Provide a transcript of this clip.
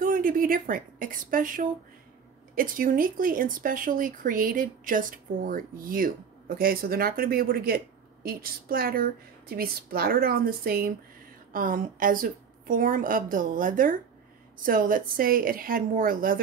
Going to be different. It's uniquely and specially created just for you. Okay, so they're not going to be able to get each splatter to be splattered on the same as a form of the leather. So let's say it had more leather.